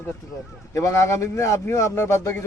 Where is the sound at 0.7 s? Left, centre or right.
Left.